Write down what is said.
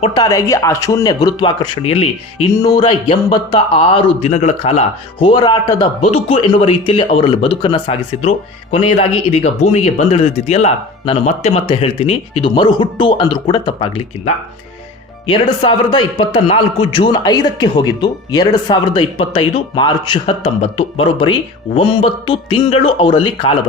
ಒಟ್ಟಾರೆಯಾಗಿ ಆ ಶೂನ್ಯ ಗುರುತ್ವಾಕರ್ಷಣೆಯಲ್ಲಿ 286 ದಿನಗಳ ಕಾಲ ಹೋರಾಟದ ಬದುಕು ಎನ್ನುವ ರೀತಿಯಲ್ಲಿ ಅವರಲ್ಲಿ ಬದುಕನ್ನು ಸಾಗಿಸಿದ್ರು. ಕೊನೆಯದಾಗಿ ಇದೀಗ ಭೂಮಿಗೆ ಬಂದಿಳಿದಿದೆಯಲ್ಲ, ನಾನು ಮತ್ತೆ ಮತ್ತೆ ಹೇಳ್ತೀನಿ, ಇದು ಮರುಹುಟ್ಟು ಅಂದ್ರೂ ಕೂಡ ತಪ್ಪಾಗ್ಲಿಕ್ಕಿಲ್ಲ. 2024 ಜೂನ್ 5ಕ್ಕೆ ಹೋಗಿದ್ದು, 2025 ಮಾರ್ಚ್ 19, ಬರೋಬ್ಬರಿ 9 ತಿಂಗಳು ಅವರಲ್ಲಿ ಕಾಲವನ್ನು.